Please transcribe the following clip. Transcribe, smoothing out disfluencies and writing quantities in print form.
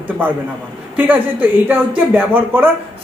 পারবেন আবার, ঠিক আছে। তো এটা হচ্ছে ব্যবহার করার।